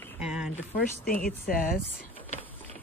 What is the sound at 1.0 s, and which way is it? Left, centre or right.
Speech, left.